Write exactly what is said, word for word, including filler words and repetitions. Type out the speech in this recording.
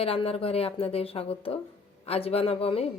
রান্নার ঘরে আপনাদের স্বাগত। আজ বানাবো আমি।